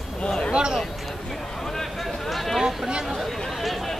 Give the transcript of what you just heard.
Gordo. Vamos perdiendo.